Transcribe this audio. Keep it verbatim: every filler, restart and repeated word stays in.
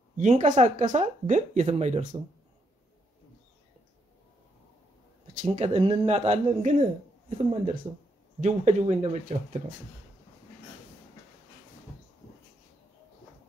ይንቀሳቀሳል፣ ግን የትም አይደርስም። በጭንቀት እንናጣለን፣ ግን የትም አንደርስም። ጅዋ ጅዌ እንደመጫወት ነው።